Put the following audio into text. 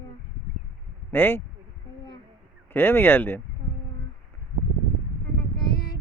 Ne? Köye mi geldin?